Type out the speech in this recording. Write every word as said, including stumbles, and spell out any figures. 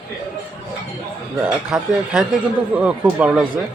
খাতে খাইতে কিন্তু খুব ভালো লাগছে।